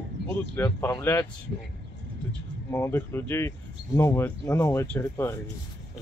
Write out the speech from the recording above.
Будут ли отправлять этих молодых людей на новые территории?